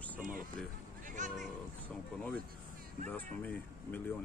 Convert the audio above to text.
Što sam malo prije samo ponoviti, da smo mi milion.